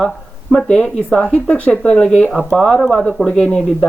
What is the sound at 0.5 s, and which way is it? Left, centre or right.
Speech, centre.